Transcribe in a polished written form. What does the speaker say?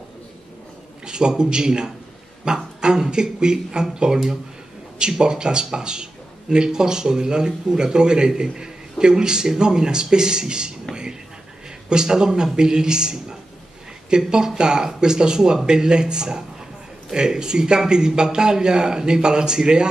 Sua cugina, ma anche qui Antonio ci porta a spasso. Nel corso della lettura troverete che Ulisse nomina spessissimo Elena, questa donna bellissima che porta questa sua bellezza sui campi di battaglia, nei palazzi reali.